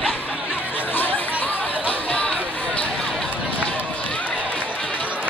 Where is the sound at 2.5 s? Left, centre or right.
Left.